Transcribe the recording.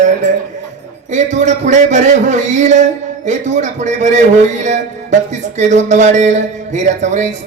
येथून पुढे बरे होईल, येथून पुढे बरे होईल, भक्ती सुखे द्वंद वाढेल, फेऱ्या 84.